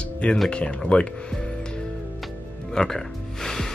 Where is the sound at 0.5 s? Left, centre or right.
Left.